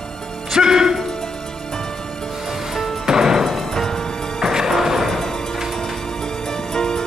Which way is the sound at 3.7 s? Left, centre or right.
Centre.